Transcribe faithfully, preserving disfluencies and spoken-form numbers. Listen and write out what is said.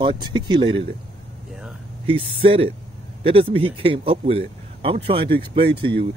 Articulated it. Yeah. He said it. That doesn't mean he came up with it. I'm trying to explain to you.